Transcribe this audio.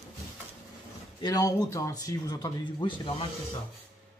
Et là en route, hein, si vous entendez du bruit, c'est normal, c'est ça.